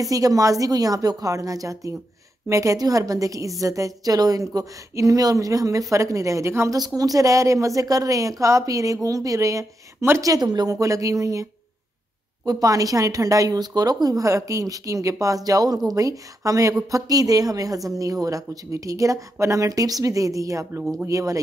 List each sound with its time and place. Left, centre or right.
0.0 s a woman's voice: right
6.7 s a woman's voice: right
10.2 s speech: right
10.8 s a woman's voice: right
12.4 s a woman's voice: right